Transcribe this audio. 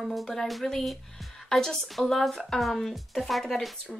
But I just love the fact that it's